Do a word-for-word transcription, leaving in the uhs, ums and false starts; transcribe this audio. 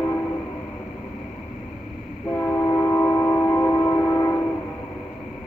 (no speech)